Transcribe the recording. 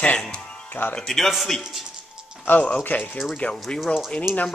10. Got it. But they do have fleet. Oh, okay. Here we go. Reroll any number.